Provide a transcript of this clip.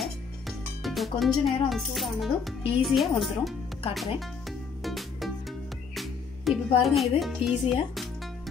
இப்போ கொஞ்ச நேரம் அது சூடானதும் ஈஸியாக வந்துடும். காட்டுறேன். இப்போ பாருங்கள், இது ஈஸியாக.